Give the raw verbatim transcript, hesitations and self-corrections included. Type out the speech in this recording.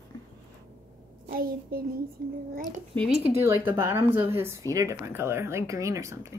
I've been using the red. Maybe you could do like the bottoms of his feet a different color, like green or something.